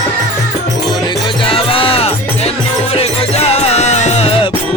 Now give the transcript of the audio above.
ఊరికొచ్చావా, చెన్నూరికొచ్చావా?